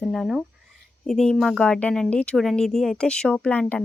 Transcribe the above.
ఇది మా గార్డెన్ అండి. చూడండి, ఇది అయితే షో ప్లాంట్.